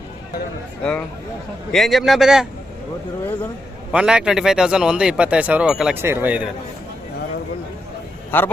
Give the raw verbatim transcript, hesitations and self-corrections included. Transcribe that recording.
ఆ. ఏం చెప్పినా పెదా? One lakh twenty five thousand, ಒಂದು ಇಪ್ಪತ್ತೈದು ಸಾವಿರ, ఒక లక్ష ఇరవై ఐదు వేలు.